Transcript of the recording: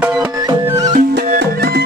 (no speech)